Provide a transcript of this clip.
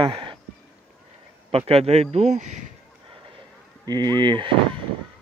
Пока дойду и.